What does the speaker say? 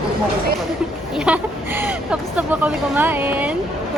Yeah. Tapos na po kami kumain.